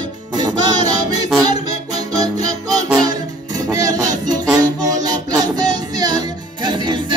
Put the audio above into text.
Es para avisarme cuando entra contrario, no pierda su tiempo la placencia, que así se